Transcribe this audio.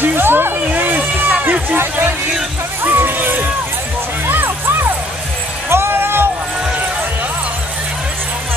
Get you.